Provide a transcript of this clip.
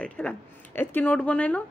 ହେଲା। ଏତ୍କି ନୋଟ୍ ବନେଇଲ।